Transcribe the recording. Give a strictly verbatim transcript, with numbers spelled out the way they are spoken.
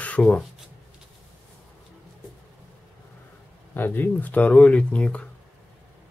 Хорошо. Один, второй литник.